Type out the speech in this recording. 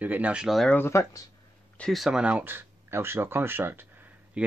You'll get Naelshaddoll Ariel's effect to summon out El Shaddoll Construct. You